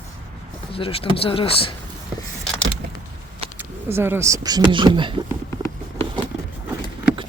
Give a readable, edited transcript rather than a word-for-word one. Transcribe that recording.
Zresztą zaraz przymierzymy.